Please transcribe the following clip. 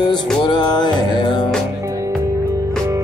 Is what I am.